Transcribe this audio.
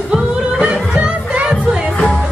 Voodoo is just that twist.